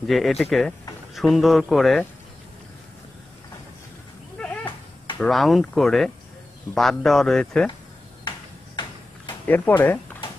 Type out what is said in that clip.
যে এটিকে সুন্দর করে রাউন্ড করে বাদ দেওয়া রয়েছে। এরপরে।